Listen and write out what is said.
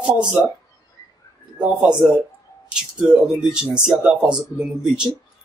Fazla. Daha fazla çıktığı alındığı için, yani siyah daha fazla kullanıldığı için.